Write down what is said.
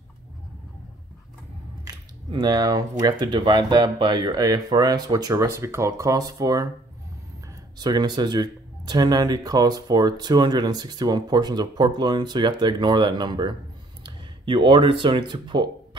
Now we have to divide that by your AFRS, what your recipe call calls for. So you're gonna say your 1090 calls for 261 portions of pork loin, so you have to ignore that number. You ordered 72